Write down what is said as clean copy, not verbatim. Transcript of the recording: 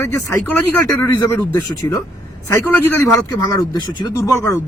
যে সাইকোলজিক্যাল টেরোরিজমের উদ্দেশ্য ছিল, সাইকোলজিক্যালি ভারতকে ভাঙার উদ্দেশ্য ছিল, দুর্বল করার।